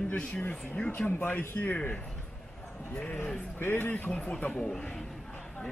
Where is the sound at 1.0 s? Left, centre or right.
Left.